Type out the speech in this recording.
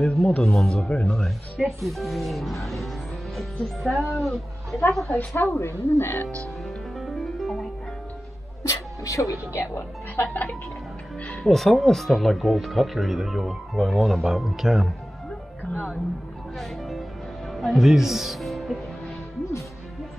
These modern ones are very nice. This is really nice. It's just so... It's like a hotel room, isn't it? I like that. I'm sure we could get one, but I like it. Well, some of the stuff like gold cutlery that you're going on about, we can. These...